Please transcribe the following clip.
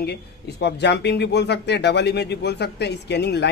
इसको आप जंपिंग भी बोल सकते हैं, डबल इमेज भी बोल सकते हैं, स्कैनिंग लाइन।